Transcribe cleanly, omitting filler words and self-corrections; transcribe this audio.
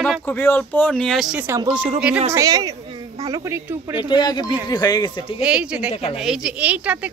খুবই অল্প নিয়ে আসছি, স্যাম্পল স্বরূপ নিয়ে আসছি। ভাইয়া ভালো করে একটু উপরে এটাই আগে বিক্রি হয়ে গেছে, ঠিক আছে। এই যে দেখেন, এই যে এইটাতে।